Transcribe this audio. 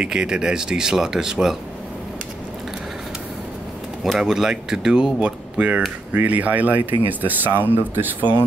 Dedicated SD slot as well. What I would like to do, what we're really highlighting, is the sound of this phone.